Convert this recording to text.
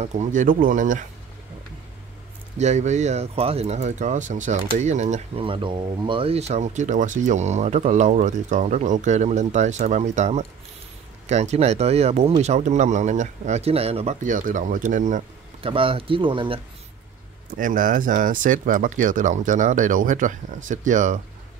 Cũng dây đúc luôn anh em nha. Dây với khóa thì nó hơi có sờn sờn tí anh em nha, nhưng mà đồ mới sau một chiếc đã qua sử dụng rất là lâu rồi thì còn rất là ok để mà lên tay, size 38 á. Càng chiếc này tới 46.5 lần anh em nha. Chiếc này em đã bắt giờ tự động rồi cho nên cả ba chiếc luôn anh em nha. Em đã set và bắt giờ tự động cho nó đầy đủ hết rồi. Set giờ.